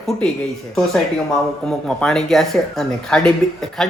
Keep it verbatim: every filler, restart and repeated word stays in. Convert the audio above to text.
ફૂટી ગઈ છે. સોસાયટીઓમાં અમુક અમુકમાં પાણી ગયા છે અને ખાડી બી- ખાડી.